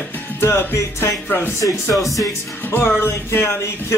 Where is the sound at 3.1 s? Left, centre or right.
Left.